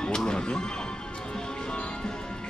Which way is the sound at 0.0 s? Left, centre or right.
Left.